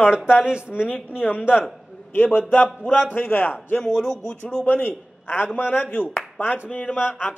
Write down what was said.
48 મિનિટની અંદર એ બધા પૂરા થઈ ગયા. જેમ ઓલું ગૂંચળું બની આગમાં નાખ્યું, 5 મિનિટમાં.